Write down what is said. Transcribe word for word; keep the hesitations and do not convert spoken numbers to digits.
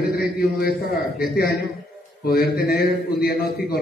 treinta y uno de, esta, de este año, poder tener un diagnóstico.